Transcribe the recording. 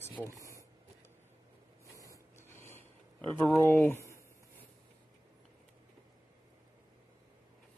Overall,